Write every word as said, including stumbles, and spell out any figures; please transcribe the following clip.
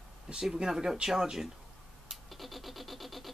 Let's see if we can have a go at charging.